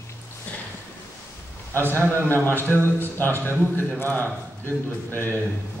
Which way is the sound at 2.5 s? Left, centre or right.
Right.